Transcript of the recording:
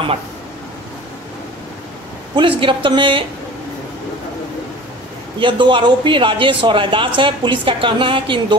Police गिरफ्त में यह दो आरोपी राजेश और रैदास है। पुलिस का कहना है कि इन दो।